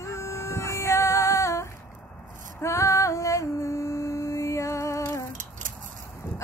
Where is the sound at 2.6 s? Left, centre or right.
Left.